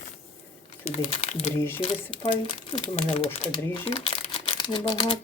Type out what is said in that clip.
Сюди дріжджі висипаю. Тут у мене ложка дріжджів небагато.